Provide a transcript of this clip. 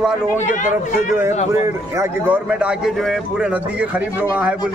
लोगों की तरफ से जो है पूरे यहाँ की गवर्नमेंट आके जो है पूरे नदी के करीब लोग आए।